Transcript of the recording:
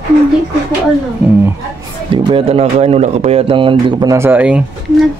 Hindi ko po alam. Hindi ko pa yata nakain, wala ka pa yata, hindi ko pa nasaing.